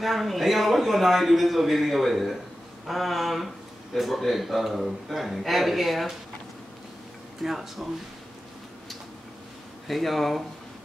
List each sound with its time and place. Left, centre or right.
0.0 s a man's voice: centre
7.4 s speech: centre
9.8 s a man's voice: centre